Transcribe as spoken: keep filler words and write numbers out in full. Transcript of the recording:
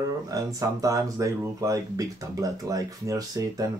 And sometimes they look like big tablet, like FNIRSI ten.